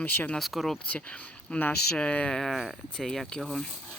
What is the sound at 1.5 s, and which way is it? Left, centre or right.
Speech, centre.